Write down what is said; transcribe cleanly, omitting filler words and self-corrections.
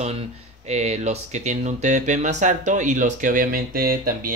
Son los que tienen un TDP más alto y los que obviamente también.